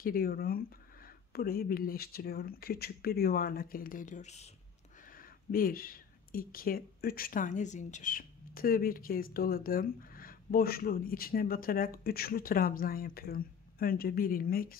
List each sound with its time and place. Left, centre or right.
0.0 s speech: left